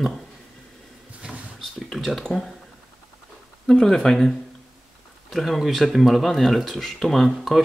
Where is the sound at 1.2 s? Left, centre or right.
Centre.